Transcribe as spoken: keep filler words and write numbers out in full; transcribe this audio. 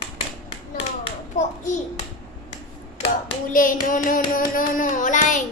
No. Pop it. Tak boleh. No, no, no, no, no. Lain.